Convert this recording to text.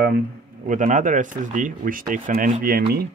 With another SSD, which takes an NVMe.